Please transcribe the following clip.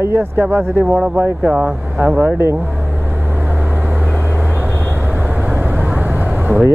Highest capacity motorbike I am riding.